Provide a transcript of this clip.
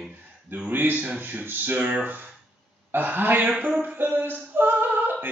The reason should serve a higher purpose.